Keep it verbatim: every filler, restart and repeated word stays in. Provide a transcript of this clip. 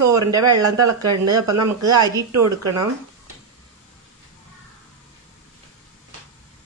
ചോറിന്റെ വെള്ളം തിളക്കുന്നുണ്ട്. അപ്പം നമുക്ക് അരി ഇട്ട് കൊടുക്കണം.